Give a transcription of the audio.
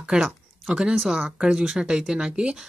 అక్కడ, ఓకేనా. సో అక్కడ చూసినట్టయితే నాకు